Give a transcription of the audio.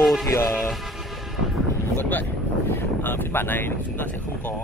Thì vẫn vậy. Phiên bản này thì chúng ta sẽ không có.